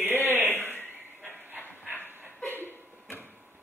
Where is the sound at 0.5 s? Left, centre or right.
Left.